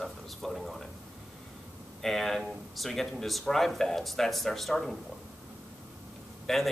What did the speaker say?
Stuff that was floating on it. And so we get them to describe that, so that's their starting point. Then they